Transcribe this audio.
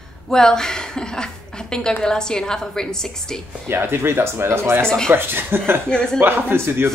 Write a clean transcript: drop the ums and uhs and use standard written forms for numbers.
Well, I think over the last year and a half I've written 60. Yeah, I did read that somewhere. That's why I asked that question. Yeah, it was a What happens to the other